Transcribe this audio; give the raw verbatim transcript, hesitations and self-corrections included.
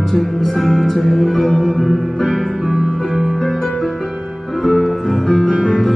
正是這樣。